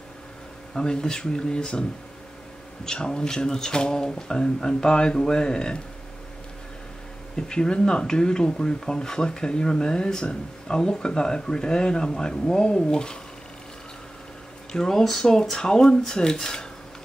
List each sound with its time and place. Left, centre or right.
0.7 s speech: centre
7.3 s speech: centre
14.7 s speech: centre